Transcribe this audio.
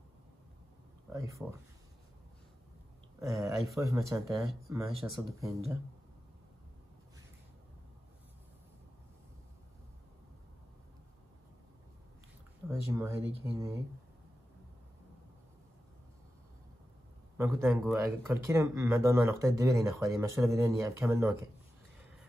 A4. A5 ما چند ما 650. ماشي ما هيدي كين ما كنت انقو كالكير مدانا نقطة دبر هنا خواري مشروع بدني ام كمل ناكي.